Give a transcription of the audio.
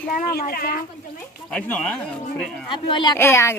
ఏ ఆగు.